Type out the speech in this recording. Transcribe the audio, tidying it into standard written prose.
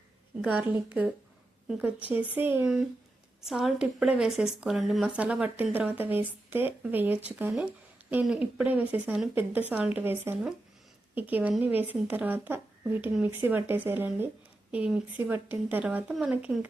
Garlic, ఇంకొచ్చేసి salt ఇప్పుడే వేసేసుకోవాలండి. మసాలా పట్టిన తర్వాత వేస్తే వేయొచ్చు, కానీ నేను ఇప్పుడే వేసేసాను. పెద్ద సాల్ట్ వేసాను. ఇక ఇవన్నీ వేసిన తర్వాత వీటిని మిక్సీ పట్టేసేయాలండి. ఇవి మిక్సీ పట్టిన తర్వాత మనకి ఇంకా.